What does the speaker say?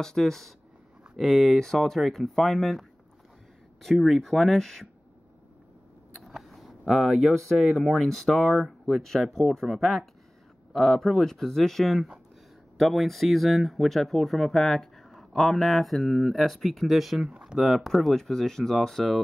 Justice, a Solitary Confinement, to Replenish, Yosei, the Morning Star, which I pulled from a pack, Privileged Position, Doubling Season, which I pulled from a pack, Omnath in SP condition. The Privileged Position's also